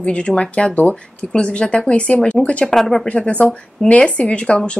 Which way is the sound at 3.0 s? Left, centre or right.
Left.